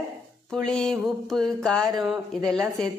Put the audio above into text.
புளி, உப்பு, காரம் இதெல்லாம் சேர்த்து.